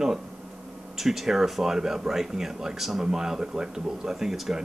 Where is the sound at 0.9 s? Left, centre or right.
Centre.